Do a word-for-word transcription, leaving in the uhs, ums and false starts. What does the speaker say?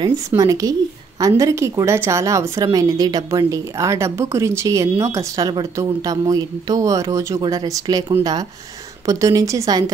Friends, మనకి అందరికీ కూడా చాలా అవసరమైనది డబ్బు అండి. ఆ డబ్బు గురించి ఎన్నో కష్టాలు పడుతూ ఉంటాము. ఎంతో రోజు కూడా రెస్ట్ లేకుండా పొద్దున్నుంచి సాయంత్రం.